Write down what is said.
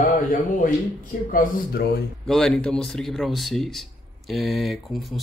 Já morri por causa dos drones. Galera, então mostrei aqui pra vocês como funciona.